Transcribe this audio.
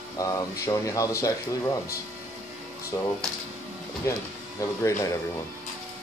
Showing you how this actually runs. So, again, have a great night, everyone.